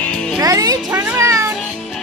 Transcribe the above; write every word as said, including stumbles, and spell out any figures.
Ready? Turn around.